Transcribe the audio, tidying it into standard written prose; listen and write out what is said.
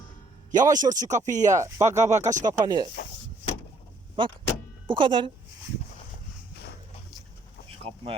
Yavaş ört şu kapıyı ya. Bak bak, aç kapanı. Bak bu kadar. Şu kapına.